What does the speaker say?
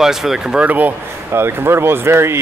For the convertible. The convertible is very